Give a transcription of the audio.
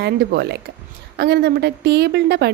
പോലെയൊക്കെ. അങ്ങനെ നമ്മുടെ ടേബിളിന്റെ പണി.